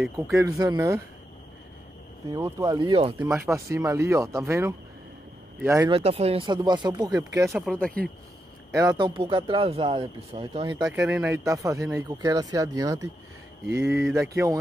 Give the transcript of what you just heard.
Coqueiro Zanã. Tem outro ali, ó. Tem mais pra cima ali, ó. Tá vendo? E a gente vai estar fazendo essa adubação por quê? Porque essa planta aqui, ela tá um pouco atrasada, pessoal. Então a gente tá querendo aí, tá fazendo aí com que ela se adiante. E daqui a um